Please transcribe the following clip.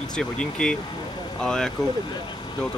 3 hodinky, ale jako bylo to.